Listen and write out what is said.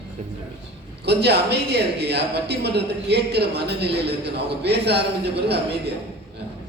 கொஞ்சம் அமைதியா இருக்குயா, பட்டிமன்றத்தை கேட்கிற மனநிலையில இருக்கணும். அவங்க பேச ஆரம்பிச்ச பிறகு அமைதியா இருக்கு.